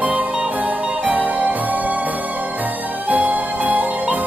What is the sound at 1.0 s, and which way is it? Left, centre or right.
Music, right.